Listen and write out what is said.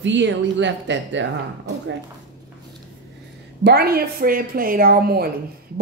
Conveniently left that there, huh? Okay. Barney and Fred played all morning.